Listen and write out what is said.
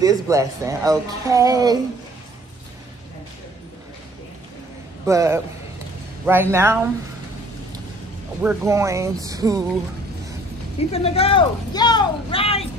This blessing, okay? But right now, we're going to... He finna go. Yo, right.